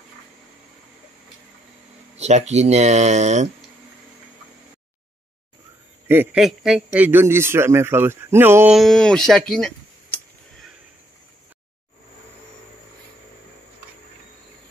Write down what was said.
Shakina. Hey, hey, hey, hey, don't disrupt my flowers. No, Shakina.